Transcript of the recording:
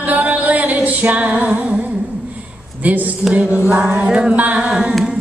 Gonna let it shine, this little light of mine.